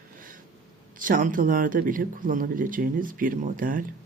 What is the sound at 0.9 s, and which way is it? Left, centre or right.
Speech, right.